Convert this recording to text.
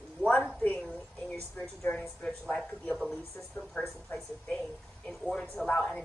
One thing in your spiritual journey and spiritual life could be a belief system, person, place, or thing, in order to allow energy.